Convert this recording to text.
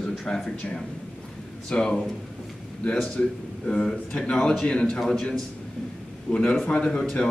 A traffic jam. So the technology and intelligence will notify the hotel.